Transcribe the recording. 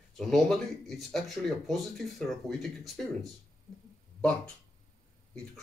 So normally it's actually a positive therapeutic experience, but it